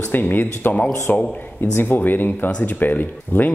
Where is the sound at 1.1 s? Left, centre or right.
Left.